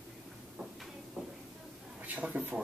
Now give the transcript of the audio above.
What you looking for?